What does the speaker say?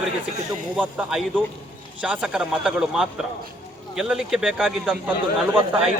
ಅವರಿಗೆ ಸಿಕ್ಕಿದ್ದು 35 ಶಾಸಕರ ಮತಗಳು ಮಾತ್ರ. ಗೆಲ್ಲಲಿಕ್ಕೆ ಬೇಕಾಗಿದ್ದಂಥದ್ದು 45.